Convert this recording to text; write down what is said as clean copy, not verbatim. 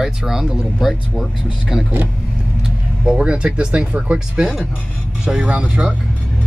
Lights are on, the little brights works, which is kind of cool. Well, we're gonna take this thing for a quick spin and I'll show you around the truck.